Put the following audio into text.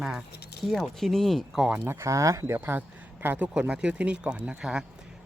มาเที่ยวที่นี่ก่อนนะคะ เดี๋ยวพาทุกคนมาเที่ยวที่นี่ก่อนนะคะ